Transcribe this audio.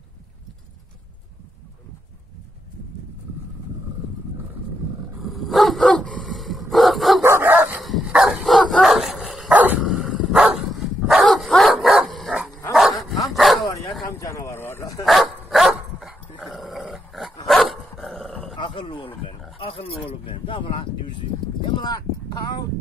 Tam canavar ya, tam canavar var. Akıllı oğlum benim. Akıllı oğlum benim. Tamam lan Dürzü. Değil mi lan?